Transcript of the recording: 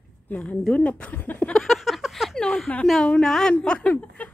Nandun na pa. No na. Naunahan pa.